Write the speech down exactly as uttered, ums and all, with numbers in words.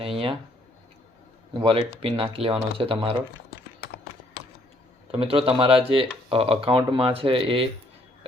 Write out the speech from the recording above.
અહીંયા wallet pin નાખી લેવાનો છે તમારો. તો મિત્રો, તમારા જે અકાઉન્ટમાં છે એ.